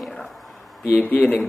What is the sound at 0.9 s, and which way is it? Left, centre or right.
Speech, left.